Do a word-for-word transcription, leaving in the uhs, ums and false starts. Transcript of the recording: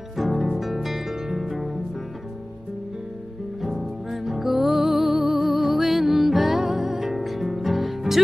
I'm going back.